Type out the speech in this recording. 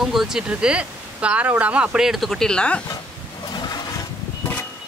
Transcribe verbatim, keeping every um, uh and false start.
கொதிச்சிட்டு இருக்கு. இப்போ ஆற விடாமல் அப்படியே எடுத்து கொட்டிடலாம்.